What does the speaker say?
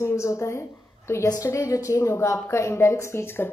Use होता है। तो यस्टरडे जो चेंज होगा आपका इनडायरेक्ट स्पीच करते।